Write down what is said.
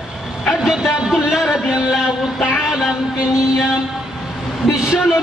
হযরত আব্দুল্লাহ রাদিয়াল্লাহু তাআলা আনহুকে নিয়ে বিশ্ব।